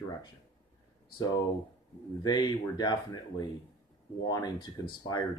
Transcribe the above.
Direction. So they were definitely wanting to conspire.